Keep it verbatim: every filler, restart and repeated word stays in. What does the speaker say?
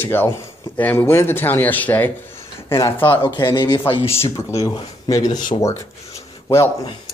Ago, and we went into town yesterday, and I thought, okay, maybe if I use super glue, maybe this will work. Well,